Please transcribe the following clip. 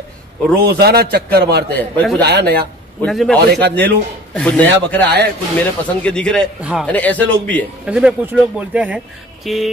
रोजाना चक्कर मारते हैं, भाई कुछ आया नया, कुछ और एक आध ले लूं, कुछ नया बकरा आया, कुछ मेरे पसंद के दिख रहे हैं। यानी ऐसे लोग भी है। नजीम भाई, कुछ लोग बोलते हैं कि।